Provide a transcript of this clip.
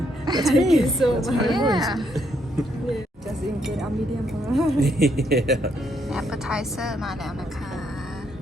Thank you so much. Yeah. Just in case I'm medium. Yeah. Appetizer มาแล้วนะคะ